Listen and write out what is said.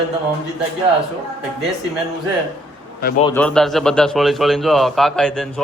તમે સમજીતા ગયા હશો, એક દેશી મેનુ છે, બહુ જોરદાર છે. બધા સોળી સોળીને જો કાકા તેને.